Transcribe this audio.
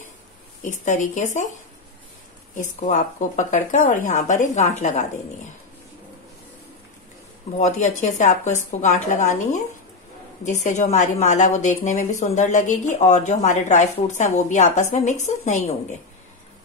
इस तरीके से इसको आपको पकड़कर और यहाँ पर एक गांठ लगा देनी है। बहुत ही अच्छे से आपको इसको गांठ लगानी है, जिससे जो हमारी माला वो देखने में भी सुंदर लगेगी और जो हमारे ड्राई फ्रूट्स हैं वो भी आपस में मिक्स नहीं होंगे।